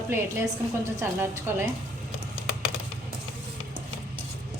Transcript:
ప్లేట్లు వేసుకుని కొంచెం చల్లార్చుకోవాలి.